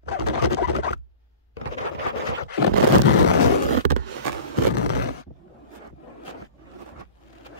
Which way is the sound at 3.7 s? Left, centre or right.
Right.